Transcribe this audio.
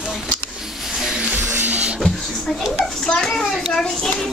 I think the butter is already getting.